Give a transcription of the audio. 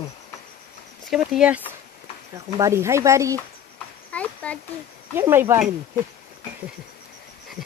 Let's go, Matias. Akong buddy. Hi, buddy. Hi, buddy. You're my buddy.